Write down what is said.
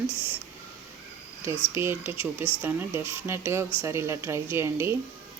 Recipe ఏంటో చూపిస్తాను. డెఫినెట్గా ఒకసారి ఇలా ట్రై చేయండి.